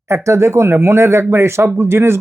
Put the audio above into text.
একটা দেখুন, মনে রাখবেন, এই সব জিনিস।